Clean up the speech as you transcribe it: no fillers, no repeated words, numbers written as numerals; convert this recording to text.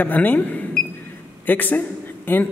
Have a name, exe, and